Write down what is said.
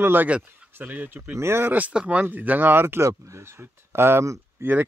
Hoe lyk dit? Stel jy, Choppie? Nee, rustig man, die dinge hardloop. Dis goed. Jy.